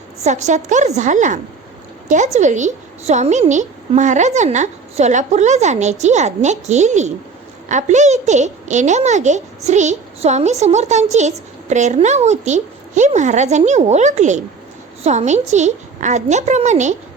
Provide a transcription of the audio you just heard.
साक्षात्कार झाला. त्याचवेळी स्वामींनी महाराजांना सोलापूरला जाण्याची आज्ञा केली. आपल्या इथे येण्यामागे श्री स्वामी समर्थांचीच प्रेरणा होती हे महाराजांनी ओळखले. स्वामींची आज्ञेप्रमाणे.